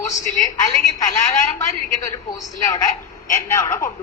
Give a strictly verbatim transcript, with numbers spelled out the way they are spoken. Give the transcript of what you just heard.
പോസ്റ്റില് അല്ലെങ്കിൽ കലാകാരന്മാരിരിക്കേണ്ട ഒരു പോസ്റ്റിൽ അവിടെ എന്നെ അവിടെ കൊണ്ടു.